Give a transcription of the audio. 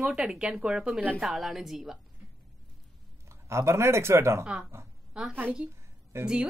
ഇങ്ങോട്ടടിക്കാൻ കുഴപ്പമില്ലാത്ത ആളാണ് ജീവ. അപർണയുടെ എക്സുമായിട്ടാണോ? ആ കാണിക്ക്. ജീവ.